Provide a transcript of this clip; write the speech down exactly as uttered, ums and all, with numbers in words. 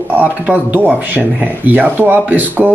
आपके पास दो ऑप्शन है, या तो आप इसको।